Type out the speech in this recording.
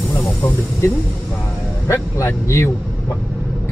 Cũng là một con đường chính và rất là nhiều.